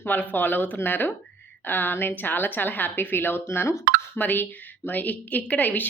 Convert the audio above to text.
వాళ్ళు ఫాలో అవుతున్నారు. నేను చాలా చాలా హ్యాపీ ఫీల్ అవుతున్నాను. మరి ఇక్కడ ఈ విషయం.